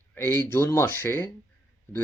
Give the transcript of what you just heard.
এই জুন মাসে।